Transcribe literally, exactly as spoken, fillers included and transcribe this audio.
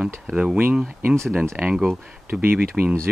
The wing incidence angle to be between